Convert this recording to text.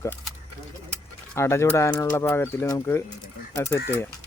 അട ചൂടാനുള്ള പാകത്തിൽ നമുക്ക് അത് സെറ്റ് ചെയ്യാം.